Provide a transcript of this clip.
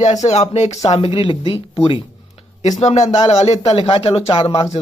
जैसे आपने एक सामग्री लिख दी पूरी, इसमें हमने अंदाजा लगा लिया इतना लिखा है, चलो 4 मार्क्स।